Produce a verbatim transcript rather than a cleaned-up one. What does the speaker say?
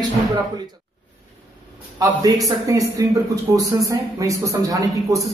Screen पर आपको ले चलता हूं। आप देख सकते हैं स्क्रीन पर कुछ क्वेश्चंस हैं, मैं इसको समझाने की कोशिश।